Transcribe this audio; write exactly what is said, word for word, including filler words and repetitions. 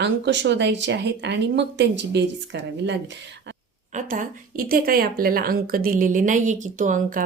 अंक शोधायचे आहेत आणि मग त्यांची बेरीज करावी लागेल. आता इथे काही आपल्याला अंक दिलेले नाहीये की तो अंक.